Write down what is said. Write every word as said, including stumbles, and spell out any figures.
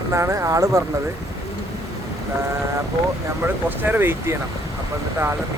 എന്നാണ് ആള് പറഞ്ഞത്. അപ്പോൾ നമ്മൾ കുറച്ച് നേരം വെയിറ്റ് ചെയ്യണം. അപ്പോൾ എന്നിട്ട് ആളിനെ.